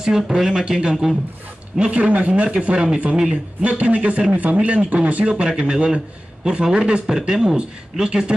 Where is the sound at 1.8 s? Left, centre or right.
Right.